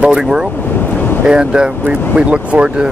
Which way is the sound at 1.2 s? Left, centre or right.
Centre.